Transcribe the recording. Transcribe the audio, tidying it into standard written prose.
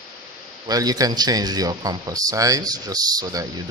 Well, you can change your compass size just so that you